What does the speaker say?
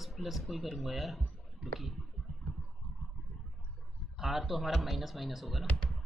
Plus कोई करूँगा यार, रुकिए, आर तो हमारा माइनस माइनस होगा ना।